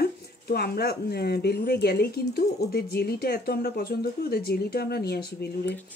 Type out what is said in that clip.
তো আমরা বেলুড়ে গেলেই কিন্তু ওদের জেলিটা এত আমরা পছন্দ করি, ওদের জেলিটা আমরা নিয়ে আসি বেলুড়ে।